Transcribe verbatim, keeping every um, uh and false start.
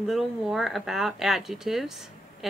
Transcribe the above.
A little more about adjectives.